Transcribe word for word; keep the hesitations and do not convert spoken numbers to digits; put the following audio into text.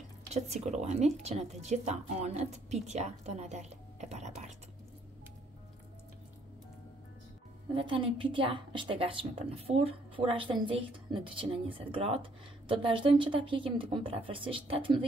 Që të sigurohemi që në të gjitha anët pitja do na del e barabartë. Dhe tani pitja është e gatshme për në furrë. Furra është e nxehtë në dyqind e njëzet gradë. Do të vazhdojmë që ta pjekim diku përafërsisht tetëmbëdhjetë.